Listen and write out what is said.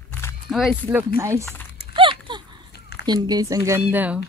Oh, it look nice. Yan guys, ang ganda oh.